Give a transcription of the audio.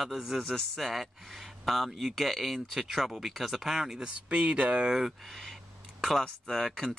Others as a set, you get into trouble because apparently the speedo cluster can